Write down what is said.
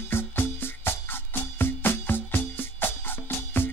(no speech)